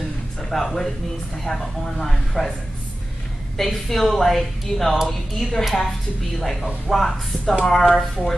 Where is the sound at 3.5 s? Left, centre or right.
Centre.